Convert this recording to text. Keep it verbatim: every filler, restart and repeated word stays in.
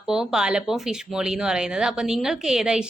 അപ്പവും പാലപ്പവും ഫിഷ് മോളി എന്ന് പറയുന്നത്. അപ്പോൾ നിങ്ങൾക്ക് ഏതാ?